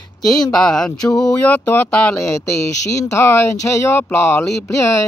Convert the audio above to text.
Ci ntam ntsug yuav tuag tag le, tes sib nthos ntshe yuav plom li pliag.